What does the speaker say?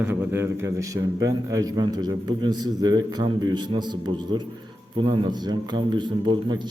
Merhaba değerli kardeşlerim, ben Ercüment Hoca. Bugün sizlere kan büyüsü nasıl bozulur bunu anlatacağım. Kan büyüsünü bozmak için